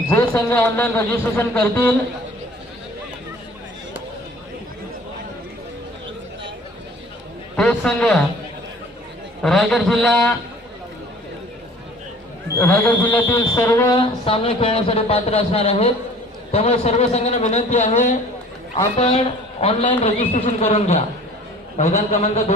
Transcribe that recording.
जे संघ online registration करतील ते संघ रायगड जिल्ह्यातील सर्व सामने खेळण्यासाठी पात्र असणार आहेत. त्यामुळे सर्व संघांना विनंती आहे, आपण ऑनलाईन रजिस्ट्रेशन करून घ्या. मैदान क्रमांक 2.